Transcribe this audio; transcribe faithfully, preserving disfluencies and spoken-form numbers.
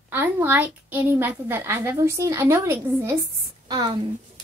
Unlike any method that I've ever seen. I know it exists. Um,